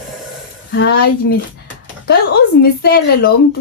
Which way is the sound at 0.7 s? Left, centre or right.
Left.